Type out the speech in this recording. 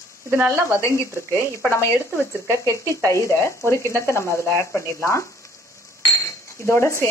இது நல்லா வதங்கிட்டு இருக்கு. இப்போ நம்ம எடுத்து வச்சிருக்க கெட்டி தயிரை ஒரு கிண்ணத்தை நம்ம அதில் ஆட் பண்ணிடலாம். இதோட